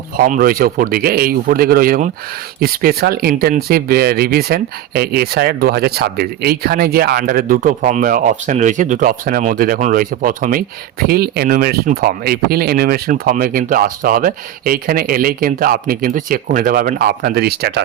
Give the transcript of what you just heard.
Form রয়েছে উপর দিকে। এই উপর দিকে রয়েছে দেখুন special intensive revision SIR 2026। এইখানে যে আন্ডারে দুটো ফর্ম অপশান রয়েছে, দুটো অপশানের মধ্যে দেখুন রয়েছে প্রথমেই feel enumeration form. এই ফিল এনুমারেশন ফর্মে কিন্তু আসতে হবে। এইখানে এলেই কিন্তু আপনি কিন্তু চেক করে নিতে পারবেন আপনাদের স্ট্যাটাস।